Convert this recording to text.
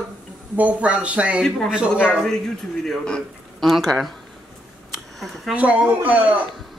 Both around the same. People gonna have to look at our YouTube video. Okay. So.